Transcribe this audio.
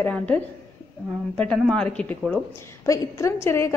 വരാണ്ട് പെട്ടെന്ന് മാറി കിട്ടിക്കോളും. അപ്പോൾ ഇത്രയും ചെറിയ